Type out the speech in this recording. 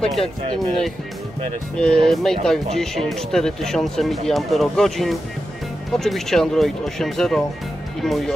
Tak jak w innych Mate'ach 10, 4000 mAh. Oczywiście Android 8.0 i MIUI.